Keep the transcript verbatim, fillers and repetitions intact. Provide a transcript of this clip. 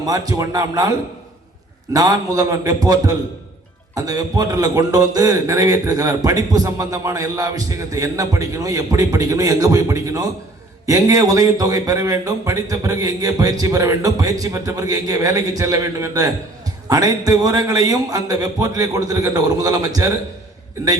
March ஒன்றாம் நாள் நான் முதல்வன் வெப் போர்ட்டல், அந்த வெப் போர்ட்டலில் கொண்டு வந்து நிறைவேற்றிருக்கிறார். படிப்பு சம்பந்தமான எல்லா விஷயத்தையும், என்ன படிக்கணும், எப்படி படிக்கணும், எங்கே போய் படிக்கணும், எங்கே உதவித்தொகை பெற வேண்டும், படித்த பிறகு எங்கே பயிற்சி பெற வேண்டும், பயிற்சி பெற்ற பிறகு எங்கே வேலைக்கு செல்ல வேண்டும் என்ற அனைத்து விவரங்களையும் அந்த வெப் போர்ட்டலை கொடுத்திருக்கின்ற ஒரு முதலமைச்சர். இன்றைக்கு.